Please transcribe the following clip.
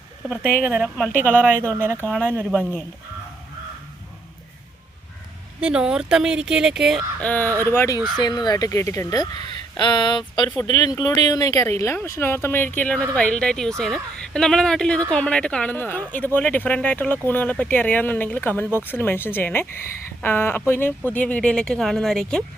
ഒരു പ്രത്യേക തരം മൾട്ടി കളറായതുകൊണ്ട് തന്നെ കാണാനൊരു ഭംഗിയുണ്ട്. ഇത് നോർത്ത് അമേരിക്കയിലൊക്കെ ഒരുപാട് യൂസ് ചെയ്യുന്നതായിട്ട് കേട്ടിട്ടുണ്ട്. അവർ ഫുഡിൽ ഇൻക്ലൂഡ് ചെയ്യുമെന്ന് എനിക്കറിയില്ല. പക്ഷേ നോർത്ത് അമേരിക്കയിലാണ് ഇത് വൈൽഡായിട്ട് യൂസ് ചെയ്യുന്നത്. നമ്മുടെ നാട്ടിൽ ഇത് കോമൺ ആയിട്ട് കാണുന്നതാണ്. ഇതുപോലെ ഡിഫറെന്റ് ആയിട്ടുള്ള കൂണുകളെ പറ്റി അറിയാമെന്നുണ്ടെങ്കിൽ കമൻറ്റ് ബോക്സിൽ മെൻഷൻ ചെയ്യണേ. അപ്പോൾ ഇനി പുതിയ വീഡിയോയിലേക്ക് കാണുന്നവരേക്കും.